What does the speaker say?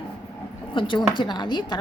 కొంచెం ఉంచిన అది.